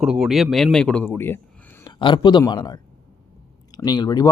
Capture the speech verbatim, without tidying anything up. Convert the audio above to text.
கொடுக்கக்கூடிய, மேன்மை கொடுக்கக்கூடிய அற்புதமான நாள். நீங்கள் வழிபாடு.